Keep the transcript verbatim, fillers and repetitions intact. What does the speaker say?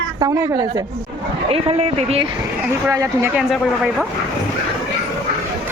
টাউনে এইফালে আছে। এইফালে বেবী আহি পূৰা ইয়াত ধুনীয়াকৈ এনজয় কৰিব পাৰিব।